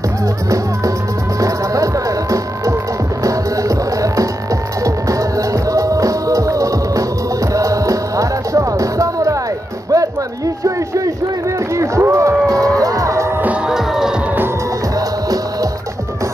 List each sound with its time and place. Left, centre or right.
3.3 s music: right
5.5 s music: right
9.8 s a sound: right
11.7 s a sound: right
12.0 s music: right
13.7 s music: centre
15.0 s music: right